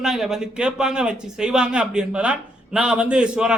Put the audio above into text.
இதை வந்து கேட்பாங்க, வச்சு செய்வாங்க அப்படி என்பதான் நான் வந்து ஷுவரா.